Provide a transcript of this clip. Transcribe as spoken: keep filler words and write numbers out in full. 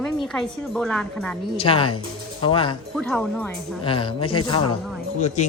ไม่มีใครชื่อโบราณขนาดนี้อีก ใช่ เพราะว่า ผู้เฒ่าหน่อยค่ะ อ่าไม่ใช่เท่าหรอก ผู้เฒ่าหน่อย จริง.